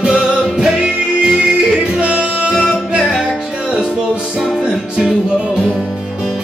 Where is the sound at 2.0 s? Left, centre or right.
Right.